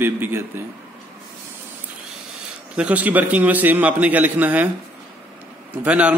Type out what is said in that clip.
Wave भी कहते हैं। देखो इसकी वर्किंग में सेम आपने क्या लिखना है, व्हेन.